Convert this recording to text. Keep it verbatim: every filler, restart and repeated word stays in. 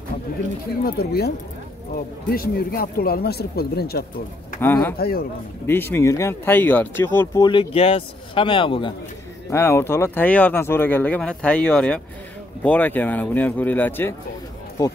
Yigirma ikki yigirma to'rt bu ham. Hop, besh ming yurgan, avtol almashtirib qo'ydi, birinchi avtol. Ha, ha. Tayyor bu. besh ming yurgan, tayyor. Чехол, poli, gaz, hamma yoq bo'lgan. Mana o'rtoqlar, tayyordan so'raganlarga mana tayyori ham bor ekan, mana buni ham ko'ringlarchi. Xo'p.